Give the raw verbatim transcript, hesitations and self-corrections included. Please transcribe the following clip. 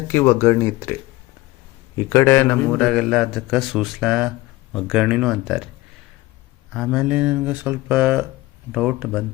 ಅಕ್ಕಿ ಒಗ್ಗರಣೆ ಇತ್ತು ರೀ. ಈ ಕಡೆ ನಮ್ಮ ಊರಾಗೆಲ್ಲ ಅದಕ್ಕೆ ಸೂಸ್ಲಾ ಒಗ್ಗರಣೆನೂ ಅಂತಾರೆ. ಆಮೇಲೆ ನನಗೆ ಸ್ವಲ್ಪ ಡೌಟ್ ಬಂತು.